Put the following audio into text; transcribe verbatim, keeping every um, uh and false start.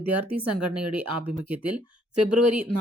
വിദ്യാർത്ഥി സംഘടനയുടെ ആഭിമുഖ്യത്തിൽ ഫെബ്രുവരി.